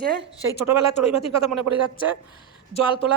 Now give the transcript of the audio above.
যে সেই ছোটোবেলার চড়ুইভাতির কথা মনে পড়ে যাচ্ছে। জল তোলা।